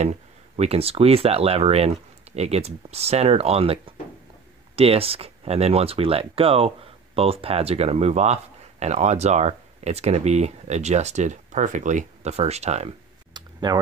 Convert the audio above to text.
We can squeeze that lever in, it gets centered on the disc, and then once we let go, both pads are going to move off, and odds are it's going to be adjusted perfectly the first time. Now we're